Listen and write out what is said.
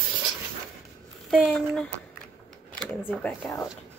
Thin. I can zoom back out.